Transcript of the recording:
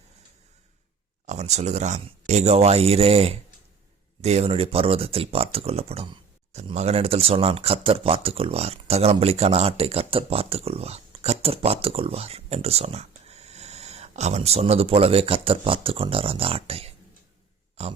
அவன் சொல்லுகிறான், யெகோவா ஈரே தேவனுடைய பர்வதத்தில் பார்த்து கொள்ளப்படும். தன் மகனிடத்தில் சொன்னான், கர்த்தர் பார்த்து கொள்வார், தகன பலிக்கான ஆட்டை கர்த்தர் பார்த்து கொள்வார், கர்த்தர் பார்த்து கொள்வார் என்று சொன்னான். அவன் சொன்னது போலவே கர்த்தர் பார்த்து கொண்டார் அந்த ஆட்டை. ஆம்.